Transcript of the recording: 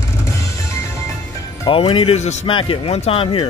All we need is to smack it one time here.